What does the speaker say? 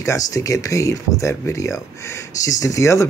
Got to get paid for that video. She said the other